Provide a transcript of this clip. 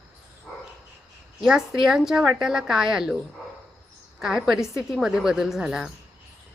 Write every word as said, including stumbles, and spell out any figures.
या स्त्रियांच्या वाट्याला काय आलं? काय परिस्थितीमध्ये बदल झाला?